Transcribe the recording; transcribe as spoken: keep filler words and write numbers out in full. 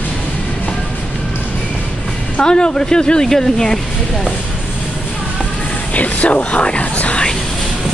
I don't know, but it feels really good in here. It does. It's so hot outside.